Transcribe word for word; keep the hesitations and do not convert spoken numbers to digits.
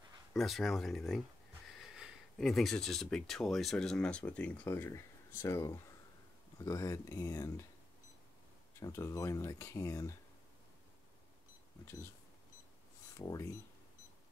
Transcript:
Mess around with anything. And he thinks it's just a big toy, so it doesn't mess with the enclosure. So I'll go ahead and turn up the volume that I can, which is forty.